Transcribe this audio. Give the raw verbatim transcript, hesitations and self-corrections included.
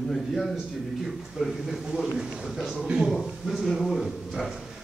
Діяльності, в яких в перехідних положеннях стаття сорок, ми це вже говорили. Так.